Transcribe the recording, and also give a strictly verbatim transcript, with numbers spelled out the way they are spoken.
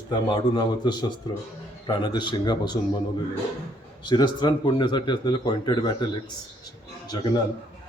माडू नावाचं शस्त्र प्राण्याच्या शिंगापासून बनवलेले. शिरस्त्राण फोडण्यासाठी असलेलं pointed battle x जगनाल.